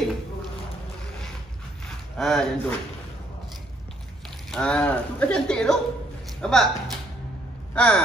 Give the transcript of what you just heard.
Ha, macam tu. Ha, tu kan cantik tu. Nampak? Ha.